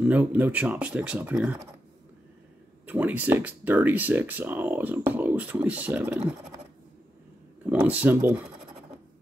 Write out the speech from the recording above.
Nope, no chopsticks up here. 26, 36. Oh, so close. 27. Come on, symbol.